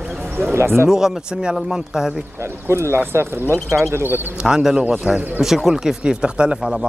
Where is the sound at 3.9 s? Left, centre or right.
Right.